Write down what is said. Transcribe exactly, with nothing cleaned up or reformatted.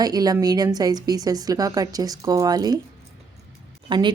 ఇలా medium size పీసెస్గా cut చేసుకోవాలి. అన్ని.